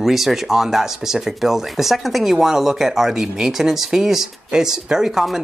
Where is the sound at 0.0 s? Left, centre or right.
Centre.